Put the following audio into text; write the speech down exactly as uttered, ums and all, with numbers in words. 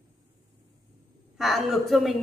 Hạ ngực cho mình.